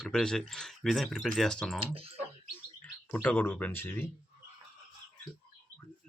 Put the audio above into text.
ఈ విధంగా ప్రిపేర్ చేస్తున్నాం. పుట్టగొడుగు ఫ్రెండ్స్ ఇవి.